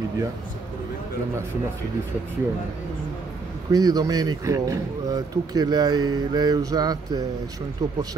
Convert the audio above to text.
Dia la massima soddisfazione. Quindi Domenico, tu che le hai usate, sono in tuo possesso.